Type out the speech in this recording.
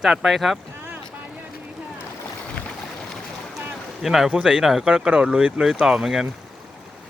จัดไปครับ ค่ะปลาเยอะดีค่ะ อีกหน่อยพูดเสร็จอีกหน่อยก็กระโดดลุยลุยต่อเหมือนกัน